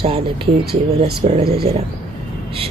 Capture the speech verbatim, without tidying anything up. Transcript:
जानकी जीवन स्मरण जय जय राम.